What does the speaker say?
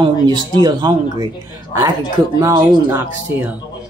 You're still hungry. I can cook my own oxtail.